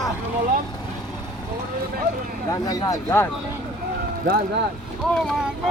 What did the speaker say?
যান যান যান যান যান যান।